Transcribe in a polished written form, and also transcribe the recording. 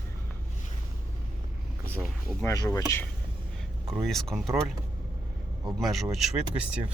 Казав, обмежувач круїз-контроль, обмежувач швидкості.